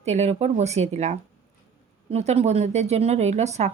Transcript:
তেলের উপর বসিয়ে দিলাম। নতুন বন্ধুদের জন্য রইল।